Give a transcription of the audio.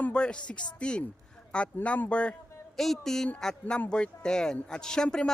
Number 16 at number 18 at number 10. At syempre.